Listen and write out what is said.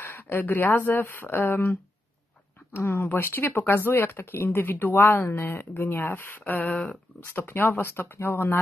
Griazew właściwie pokazuje, jak taki indywidualny gniew stopniowo, stopniowo.